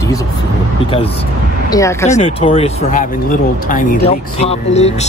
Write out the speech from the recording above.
Diesel fuel because they're notorious for having little tiny leaks pop leaks.